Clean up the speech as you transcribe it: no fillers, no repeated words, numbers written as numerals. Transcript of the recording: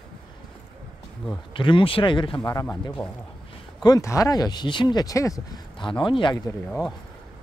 뭐 두리뭉실하게 그렇게 말하면 안 되고, 그건 다 알아요. 20년 책에서 다 나온 이야기들이에요.